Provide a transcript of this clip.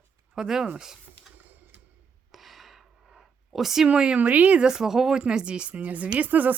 Подивимось. Усі мої мрії заслуговують на здійснення. Звісно,